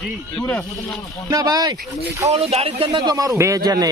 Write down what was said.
સુરેશ ના ભાઈ, ઓલું દારી કરી નાખજો મારું. 2000.